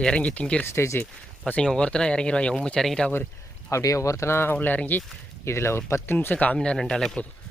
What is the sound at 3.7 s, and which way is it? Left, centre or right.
Speech, left.